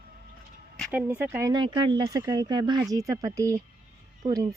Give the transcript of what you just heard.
त्यांनी सकाळी नाही काढला. सकाळी काय भाजी चपाती पोरींचं.